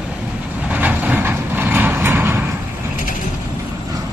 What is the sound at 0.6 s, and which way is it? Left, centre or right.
Vehicle, right.